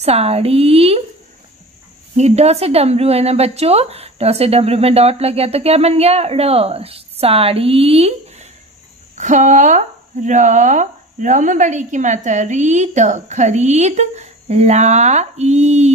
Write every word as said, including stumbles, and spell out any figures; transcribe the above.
साड़ी। ये ड से डमरू है ना बच्चों, ड से डमरू में डॉट लग गया तो क्या बन गया? ड़, साड़ी। ख र, र में बड़ी की मात्रा री, द खरीद, ला ई।